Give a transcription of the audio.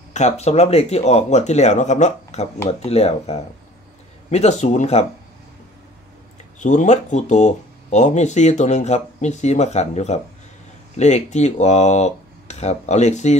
ครับ สำหรับเลขที่ออกงวดที่แล้วเนาะครับเนาะ ครับ งวดที่แล้วครับ มีแต่ศูนย์ครับ ศูนย์หมดคู่โต อ๋อ มีสี่ตัวหนึ่งครับ มีสี่มาคั่นอยู่ครับ เลขที่ออกครับ เอาเลขสี่